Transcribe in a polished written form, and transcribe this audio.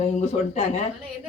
இவங்க சொல்லிட்டாங்க.